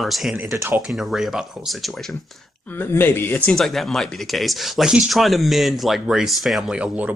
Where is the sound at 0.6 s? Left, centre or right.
Right.